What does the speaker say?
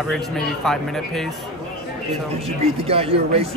Average maybe 5-minute pace. Did you beat the guy you were racing?